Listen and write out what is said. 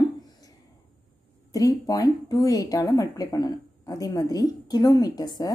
3.28ஆல் multiply பண்ணணும். அதே மாதிரி கிலோமீட்டர்ஸை